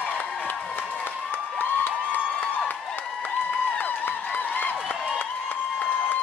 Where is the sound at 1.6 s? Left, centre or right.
Left.